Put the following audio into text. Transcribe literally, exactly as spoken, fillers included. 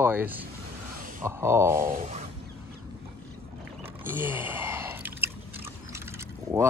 Boys. Oh. Yeah. Wow.